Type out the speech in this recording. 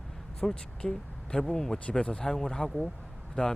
솔직히 대부분 뭐 집에서 사용을 하고 그 다음에.